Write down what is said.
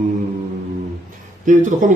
で、ちょっとコミ